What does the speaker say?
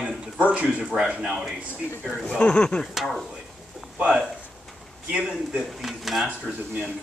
The virtues of rationality speak very well, very powerfully. But given that these masters of mankind